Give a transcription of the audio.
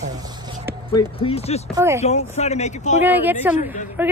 Wait, please just don't try to make it fall. We're going to get some.